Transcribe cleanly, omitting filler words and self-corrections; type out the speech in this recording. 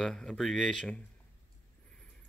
Abbreviation.